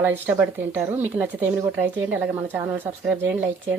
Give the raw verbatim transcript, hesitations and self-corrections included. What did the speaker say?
ఇష్టపడి తింటారు. మీకు నచ్చితే మీరు కూడా ట్రై చేయండి. అలాగే మన ఛానల్ సబ్స్క్రైబ్ చేయండి, లైక్ చేయండి.